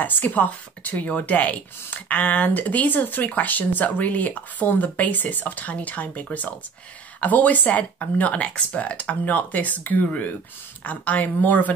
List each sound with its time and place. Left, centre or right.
0.0 s speech: left